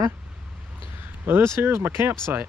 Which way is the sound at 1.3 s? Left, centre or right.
Right.